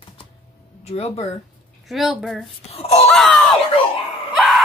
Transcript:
Drilbur. Drilbur. Oh!